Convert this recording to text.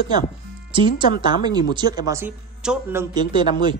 Nhá. 980.000 một chiếc em bao ship. Chốt nâng tiếng T50.